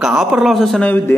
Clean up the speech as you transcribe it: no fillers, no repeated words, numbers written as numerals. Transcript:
Copper losses అనేవి.